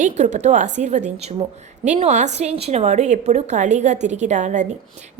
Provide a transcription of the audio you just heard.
నీ కృపతో ఆశీర్వదించుము. నిన్ను ఆశ్రయించిన వాడు ఎప్పుడూ ఖాళీగా తిరిగి రాడని.